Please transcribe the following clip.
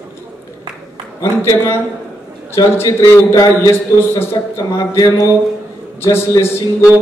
अन्त्यमा चलचित्र एउटा यस्तो सशक्त माध्यम हो जसले सिङ्गो।